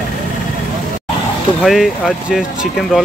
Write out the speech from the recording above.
तो भाई आज चिकन रोल।